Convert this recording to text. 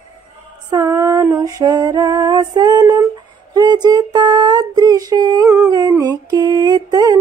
सानुशरासनं रजताद्रिशृङ्गनिकेतनं।